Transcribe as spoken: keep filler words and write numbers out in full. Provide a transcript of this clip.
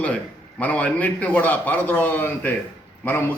మనం అన్నింటినీ కూడా పారద్రోలాలంటే మనం.